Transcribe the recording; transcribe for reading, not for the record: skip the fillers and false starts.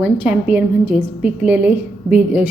One champion म्हणजेच पिकलेले.